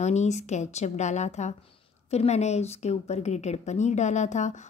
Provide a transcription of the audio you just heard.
Mayonnaise, ketchup डाला था। फिर मैंने उसके ऊपर ग्रेटेड पनीर डाला था।